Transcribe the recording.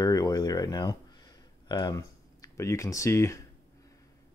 Very oily right now. But you can see